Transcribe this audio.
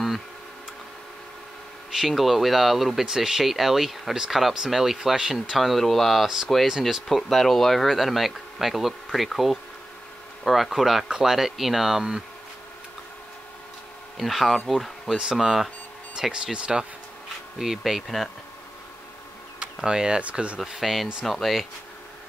Shingle it with little bits of sheet alley. I just cut up some alley flash in tiny little squares and just put that all over it. That'll make it look pretty cool. Or I could clad it in hardwood with some textured stuff. What are you beeping at? Oh yeah, that's because of the fan's not there.